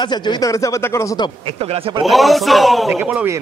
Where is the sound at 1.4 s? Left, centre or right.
Right.